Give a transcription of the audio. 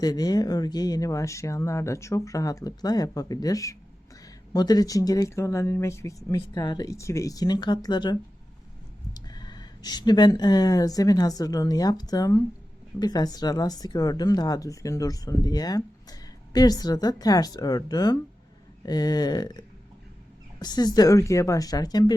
Modeli örgüye yeni başlayanlar da çok rahatlıkla yapabilir. Model için gerekli olan ilmek miktarı 2 ve 2'nin katları. Şimdi ben zemin hazırlığını yaptım. Birkaç sıra lastik ördüm daha düzgün dursun diye. Bir sırada ters ördüm. Siz de örgüye başlarken bir